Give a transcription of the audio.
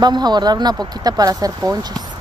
Vamos a guardar una poquita para hacer ponches.